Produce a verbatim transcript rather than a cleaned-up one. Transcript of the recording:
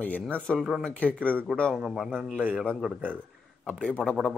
என்ன சொல்கிறோன்னு கேட்குறது கூட அவங்க மனநிலை இடம் கொடுக்காது. அப்படியே பட பட.